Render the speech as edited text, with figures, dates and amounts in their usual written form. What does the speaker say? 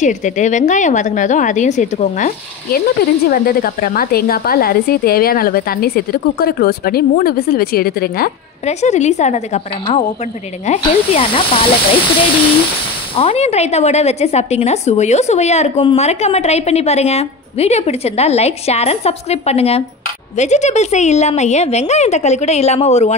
எடுத்துட்டு வெங்காயம் வதங்கினதும் அதையும் சேர்த்துக்கோங்க. எண்ணெய் பிரிஞ்சு வந்ததுக்கு அப்புறமா தேங்காய் பால், அரிசி, தேவையான அளவு தண்ணி சேர்த்துட்டு குக்கரை க்ளோஸ் பண்ணி 3 விசில் வச்சு எடுத்துருங்க. ப்ரெஷர் ரிலீஸ் ஆனதுக்கு அப்புறமா ஓப்பன் பண்ணிடுங்க. ஹெல்த்தியான பாலக் rice ready. Onion ரைத்தாவோட வச்சு சாப்பிட்டீங்கன்னா சுவையோ சுவையாக இருக்கும். மறக்காம ட்ரை பண்ணி பாருங்க. வீடியோ பிடிச்சிருந்தா like, share and subscribe பண்ணுங்க. வெஜிடபிள்ஸே இல்லாமல் ஏன் வெங்காயம் தக்காளி கூட இல்லாமல் ஒரு